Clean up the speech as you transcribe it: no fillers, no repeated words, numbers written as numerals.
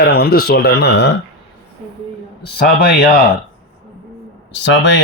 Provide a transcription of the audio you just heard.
வந்து சொல்றேன்னா சபையார்.